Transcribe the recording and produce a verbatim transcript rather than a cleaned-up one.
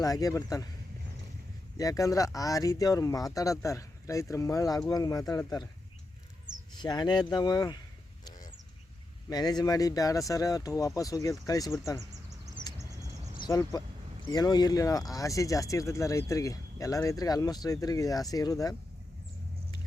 ಆಗೇ ಬಿಡ್ತಾನೆ. ಯಾಕಂದ್ರೆ ಆ ರೀತಿ ಅವ್ರು ಮಾತಾಡತ್ತಾರೆ, ರೈತರು ಮಳ್ಳು ಆಗುವಂಗೆ ಮಾತಾಡತ್ತಾರೆ. ಶಾಣೆ ಇದ್ದವ ಮ್ಯಾನೇಜ್ ಮಾಡಿ ಬೇಡ ಸರ್ ಅಥವಾ ವಾಪಸ್ ಹೋಗಿ ಅಂತ ಕಳಿಸಿಬಿಡ್ತಾನೆ. ಸ್ವಲ್ಪ ಏನೋ ಇರಲಿ, ನಾವು ಆಸೆ ಜಾಸ್ತಿ ಇರ್ತೈತಲ್ಲ ರೈತರಿಗೆ, ಎಲ್ಲ ರೈತರಿಗೆ, ಆಲ್ಮೋಸ್ಟ್ ರೈತರಿಗೆ ಆಸೆ ಇರೋದ.